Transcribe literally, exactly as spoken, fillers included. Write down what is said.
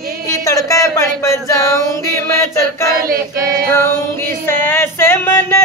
तड़का पानी पर जाऊंगी मैं चरखा लेके आऊंगी। सहसे मन।